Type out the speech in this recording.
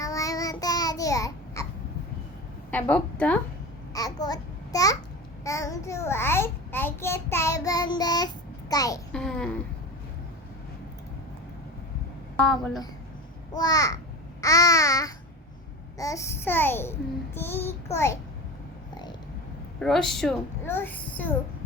আমার মাথা দিয়ে। Above the Akota to white like a diamond in the sky. হ্যাঁ, আ বলো। ওয়া আ রসই টি কই। রস্যু। লুসু।